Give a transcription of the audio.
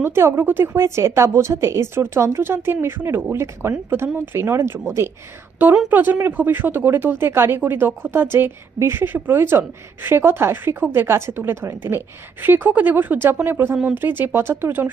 উন্নতি অগ্রগতি হয়েছে তা বোঝাতে ইসরোর চন্দ্রযান 3 মিশনেরও উল্লেখ করেন প্রধানমন্ত্রী নরেন্দ্র মোদী। তরুণ প্রজন্মের ভবিষ্যৎ গড়ে তুলতে কারিগরি দক্ষতা যে বিশেষ প্রয়োজন সে কথা শিক্ষকদের কাছে তুলে ধরেন তিনি। শিক্ষক দিবস উদযাপনে প্রধানমন্ত্রী যে 75 জন।